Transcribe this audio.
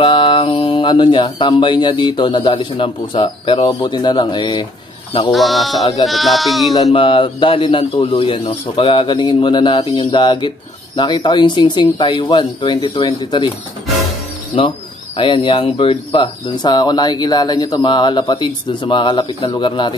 Ano niya, tambay niya dito, nadali siya ng pusa. Pero buti na lang, eh, nakuha nga siya agad at napigilan madali ng tuluyan, no? So pagagalingin muna natin yung dagit. Nakita ko yung Singsing Taiwan 2023, no? Ayan, young bird pa. Dun sa, kung nakikilala niyo to mga kalapatids, dun sa mga kalapit na lugar natin.